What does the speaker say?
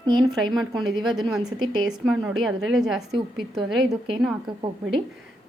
ಏನು ಫ್ರೈ ಮಾಡ್ಕೊಂಡಿದ್ದೀವಿ ಅದನ್ನು ಒಂದು ಸತಿ ಟೇಸ್ಟ್ ಮಾಡಿ ನೋಡಿ. ಅದರಲ್ಲೇ ಜಾಸ್ತಿ ಉಪ್ಪಿತ್ತು ಅಂದರೆ ಇದಕ್ಕೇನು ಹಾಕೋಕ್ಕೆ ಹೋಗಬೇಡಿ.